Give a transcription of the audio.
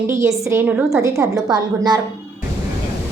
NDA శ్రేణులు తదితరులు పాల్గొన్నారు.